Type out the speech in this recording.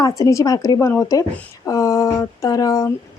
नाचणीची भाकरी बनवते. तर.